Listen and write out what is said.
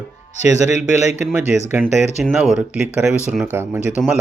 शेजारील bell icon म्हणजेच घंटायर चिन्हावर क्लिक करायला विसरू नका, म्हणजे तुम्हाला.